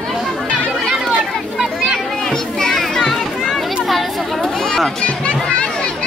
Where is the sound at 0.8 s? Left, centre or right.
Centre.